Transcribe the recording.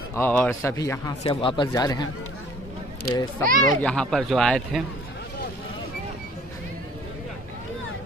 और सभी यहाँ से अब वापस जा रहे हैं। ये सब लोग यहाँ पर जो आए थे।